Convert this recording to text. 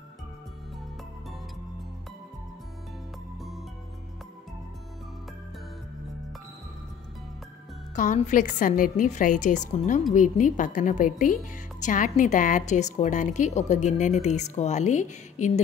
Cornflakes అన్నిటిని fry చేసుకున్నాం. వీటిని పక్కన పెట్టి చాట్ని తయారు చేసుకోవడానికి ఒక గిన్నెని తీసుకోవాలి. ఇందులో